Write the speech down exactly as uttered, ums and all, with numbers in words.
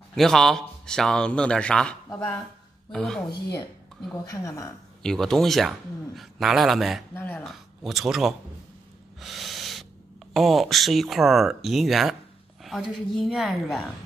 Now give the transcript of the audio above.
你好，想弄点啥？老板，我有个东西，你给我看看吧。有个东西啊？嗯。拿来了没？拿来了。我瞅瞅。哦，是一块银元。哦，这是银元是吧？